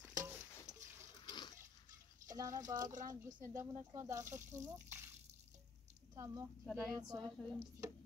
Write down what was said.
الان با برند گوسندمونه کن داخل تومو تا مرغ. برای چای خیلی.